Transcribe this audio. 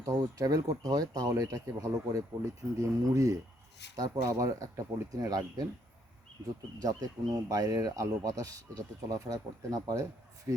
কোথাও ট্রাভেল করতে হয় তাহলে এটাকে ভালো করে পলিথিন দিয়ে মুড়িয়ে তারপর আবার একটা পলিথিনে রাখবেন, যাতে কোনো বাইরের আলো বাতাস এটাতে চলাফেরা করতে না পারে।